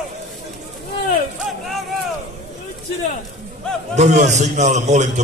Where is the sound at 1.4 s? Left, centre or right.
Centre.